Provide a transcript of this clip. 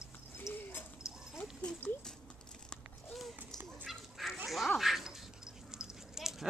Hi, Pinky. Wow.